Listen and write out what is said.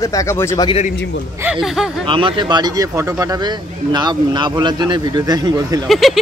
Pack up হয়েছে, বাকিটা রিমঝিম বললো। আমাকে বাড়ি গিয়ে ফটো পাঠাবে না, না বলার জন্য ভিডিওতে আমি বলছিলাম।